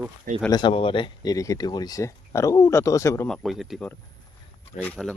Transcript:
এইফালে চাব পাৰে, এৰী খেতি কৰিছে আৰু তাতো আছে বাৰু মাকৈ খেতি কৰে। আৰু এইফালে।